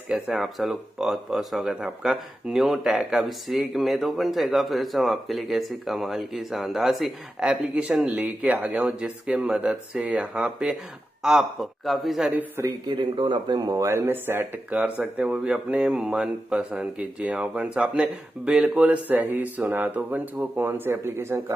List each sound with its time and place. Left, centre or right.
0.1 s speech: centre
7.4 s speech: centre
12.6 s speech: right
13.8 s speech: right
14.7 s speech: centre
19.0 s speech: right